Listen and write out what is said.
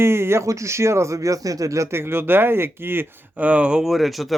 І я хочу ще раз об'яснити для тих людей, які говорять, що це.